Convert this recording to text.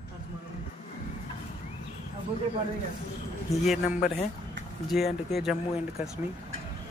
ये नंबर है J&K Jammu and Kashmir.